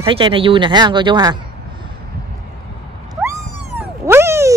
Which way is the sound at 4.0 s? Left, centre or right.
Centre.